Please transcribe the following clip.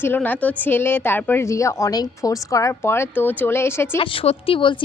ছিল না, তো ছেলে তারপর রিয়া অনেক ফোর্স করার পর তো চলে এসেছি। আর সত্যি বলছি।